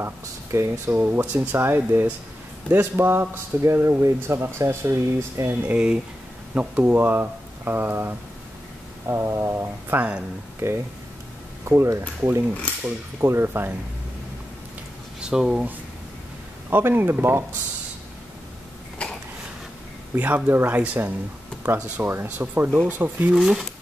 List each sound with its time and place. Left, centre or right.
0.0 s speech: right
1.2 s speech: centre; by 5.5 s right
5.7 s speech: centre; by 13.7 s right
15.1 s speech: centre
16.7 s speech: right
19.0 s a sound: centre
20.2 s speech: right
23.3 s speech: centre